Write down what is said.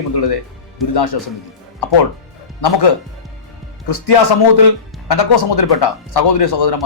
മുഖ്യമന്ത്രിയുടെ ദുരിതാശ്വാസ നിധി. അപ്പോൾ നമുക്ക് ക്രിസ്തീയ സമൂഹത്തിൽ, പെന്തക്കോസ്ത് സമൂഹത്തിൽപ്പെട്ട സഹോദരി സഹോദരന്മാർ.